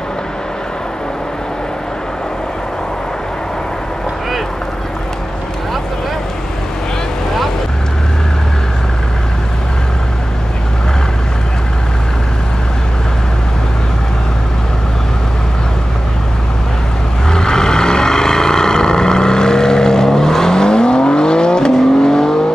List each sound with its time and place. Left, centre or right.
17.3 s vehicle: left